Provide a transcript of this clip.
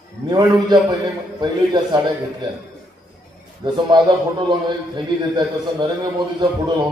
निवडणुकीच्या पहिले पहिले ज्या साड्या घेतल्या, जसं माझा फोटो लावून थैली देत आहे, तसं नरेंद्र मोदीचा फोटो लावून.